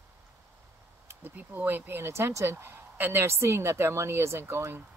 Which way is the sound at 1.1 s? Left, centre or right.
Right.